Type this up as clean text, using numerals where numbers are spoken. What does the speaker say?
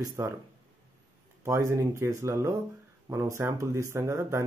ఇస్తారు. పాయిజనింగ్ కేసులలో మనం శాంపుల్ తీస్తాం కదా, దాన్ని.